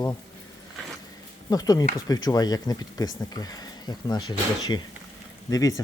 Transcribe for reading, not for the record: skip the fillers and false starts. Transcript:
Ну, хто мені поспівчуває, як не підписники, як наші глядачі. Дивіться.